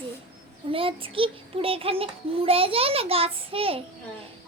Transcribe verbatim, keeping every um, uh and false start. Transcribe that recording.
মনে হচ্ছে কি পুরো এখানে মুড়ে যায় না গাছে। হ্যাঁ।